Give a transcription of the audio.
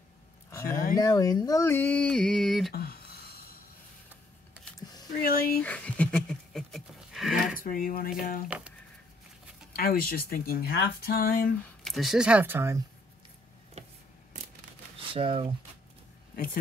I'm now in the lead. Oh. Really? That's where you want to go? I was just thinking halftime. This is halftime. So. It's